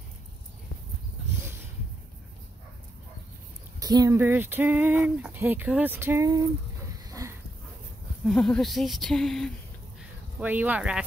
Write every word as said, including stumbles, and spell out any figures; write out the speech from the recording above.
Kimber's turn, Pickle's turn, Mosey's turn. What do you want, Ross?